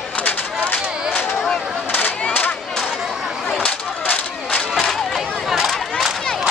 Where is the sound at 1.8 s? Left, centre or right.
Left.